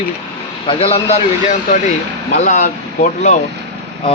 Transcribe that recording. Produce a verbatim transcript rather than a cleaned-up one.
ప్రజలందరి విజయంతో మళ్ళా కోర్టులో.